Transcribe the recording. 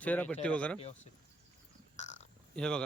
चेहरापट्टी वगैरे. व्यवस्थित. हे बघा.